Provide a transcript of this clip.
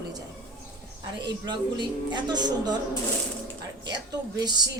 যায়। আর এই ব্লকগুলি এত সুন্দর আর এত বেশি।